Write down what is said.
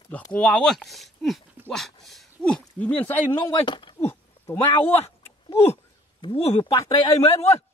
ដោះគួវ វ៉ា វាមានស្អីក្នុងវ៉ៃ អូ ទៅមក អូ វាប៉ះត្រីអីមែនវ៉ៃ។